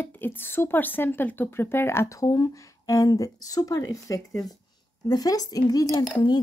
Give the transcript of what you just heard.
It's super simple to prepare at home and super effective. The first ingredient we need.